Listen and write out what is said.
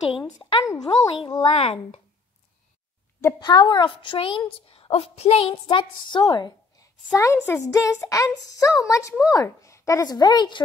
And rolling land. The power of trains, of planes that soar. Science is this and so much more. That is very true.